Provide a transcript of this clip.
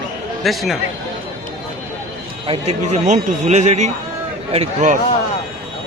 দেশি না। আর দেখবি যে মন্টু ঝুলে যেডি, এটি ক্রস।